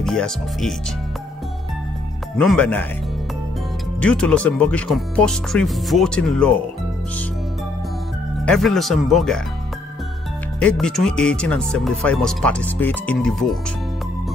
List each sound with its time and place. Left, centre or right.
0.0 s speech: centre
2.3 s speech: centre
4.0 s speech: centre
8.5 s speech: centre
10.6 s speech: centre